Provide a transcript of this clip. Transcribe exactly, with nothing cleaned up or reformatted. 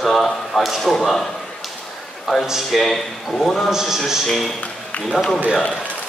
秋鳥羽、愛知県江南市出身、湊部屋。